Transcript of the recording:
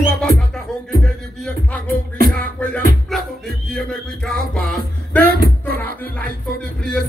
Have a lot of hungry anyway and hungry dark way and black up the way make we can pass. Them turn off the lights on the place.